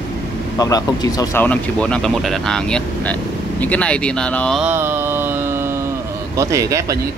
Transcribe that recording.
Hoặc là 0966 594 581 để đặt hàng nhé. Đấy. Những cái này thì là nó có thể ghép vào những.